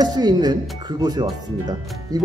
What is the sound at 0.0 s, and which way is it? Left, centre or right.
Speech, centre.